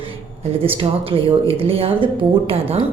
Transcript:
அல்லது ஸ்டாக்லேயோ எதுலையாவது போட்டால் தான்.